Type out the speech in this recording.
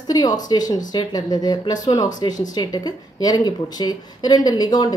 3 oxidation ஸ்டேட்டில் இருந்தது, +1 oxidation ஸ்டேட்டுக்கு இறங்கி போச்சு. ரெண்டு லிகாண்ட்.